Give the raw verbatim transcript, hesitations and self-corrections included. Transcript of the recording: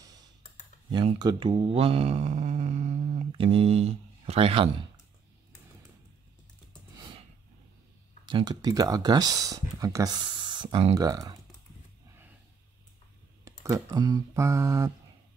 Yang kedua ini Rehan. Yang ketiga Agas, Agas Angga. Keempat.